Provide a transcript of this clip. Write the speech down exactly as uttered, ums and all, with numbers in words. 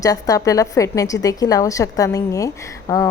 जास्त आपल्याला फेटण्याची देखील आवश्यकता नाही आहे.